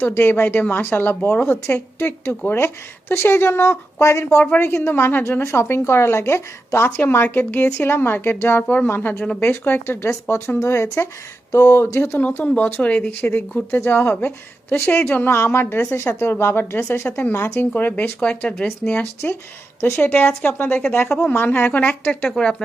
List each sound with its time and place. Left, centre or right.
0.0 s a woman's voice: left
11.9 s a woman's voice: left
17.1 s speech: centre